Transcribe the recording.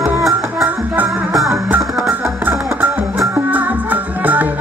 จ้า โปรดสมเพชเวทนาช่วยเชียร์หน่อย